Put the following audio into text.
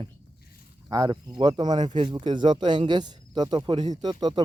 আর বর্তমানে ফেসবুকে যত এঙ্গেজ তত পরিচিত তত।